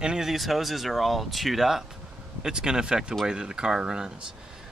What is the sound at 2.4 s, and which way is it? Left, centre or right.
Speech, centre.